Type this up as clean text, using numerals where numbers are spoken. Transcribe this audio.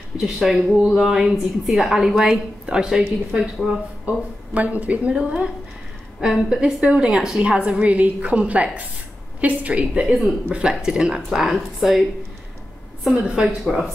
We're just showing wall lines. You can see that alleyway that I showed you the photograph of running through the middle there. But this building actually has a really complex history that isn't reflected in that plan. So some of the photographs